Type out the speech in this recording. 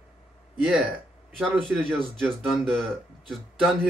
Yeah, Shadow should have just done.